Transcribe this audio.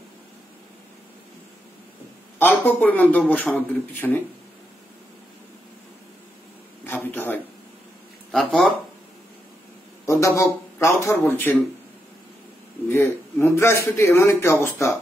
অল্প পরিমাণ দ্রব্য সামগ্রীর পিছনে ধাবিত হয়। তারপর অধ্যাপক ক্রাউথার বলছেন যে মুদ্রাস্ফীতি এমন একটি অবস্থা।